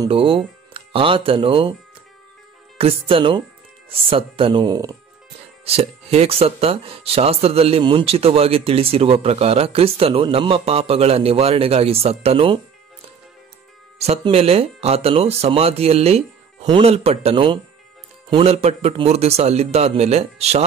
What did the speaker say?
ಆತನು ಕ್ರಿಸ್ತನು ಸತ್ತನು. ಹೇಗೆ ಸತ್ತ? ಶಾಸ್ತ್ರದಲ್ಲಿ ಮುಂಚಿತವಾಗಿ ತಿಳಿಸಿರುವ ಪ್ರಕಾರ ಕ್ರಿಸ್ತನು ನಮ್ಮ ಪಾಪಗಳ ನಿವಾರಣೆಗಾಗಿ ಸತ್ತನು. ಸತ್ಮೇಲೆ ಆತನು ಸಮಾಧಿಯಲ್ಲಿ ಹೂಣಲ್ಪಟ್ಟನು. ಹೂಣಲ್ಪಟ್ಬಿಟ್ಟು 3 ದಿವಸ ಅಲ್ಲಿದ್ದಾದ್ಮೇಲೆ.